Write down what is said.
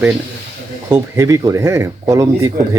খুব হেভি করে, হ্যাঁ, কলম দিয়ে খুব।